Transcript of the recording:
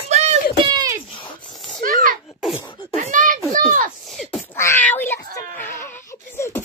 Moved it! Ah! And that's lost! Ah, we lost.